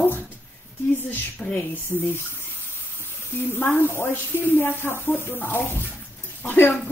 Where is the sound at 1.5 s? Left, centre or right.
Left.